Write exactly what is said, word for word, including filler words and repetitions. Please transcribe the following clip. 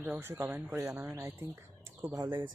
অবশ্যই কমেন্ট করে জানাবেন। I think খুব ভালো লেগেছে।